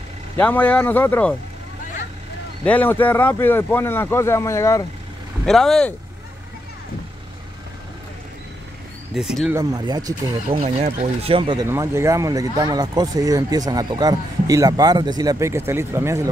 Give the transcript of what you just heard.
Ya vamos a llegar nosotros. Denle ustedes rápido y ponen las cosas y vamos a llegar. Mira, ve. Decirle a los mariachis que se pongan ya de posición, porque nomás llegamos, le quitamos las cosas y ellos empiezan a tocar. Y la barra, decirle a Pei que esté listo también. Si lo